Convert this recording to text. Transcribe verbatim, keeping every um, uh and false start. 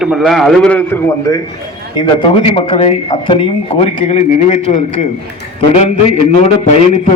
மட்டுமல்ல, அலுவலகத்திற்கும் வந்து இந்த தொகுதி மக்களை அத்தனையும் கோரிக்கைகளை நிறைவேற்றுவதற்கு தொடர்ந்து என்னோடு பயணிப்ப.